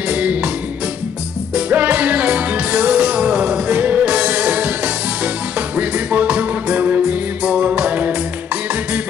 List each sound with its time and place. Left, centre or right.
0.1 s music: right
1.5 s music: right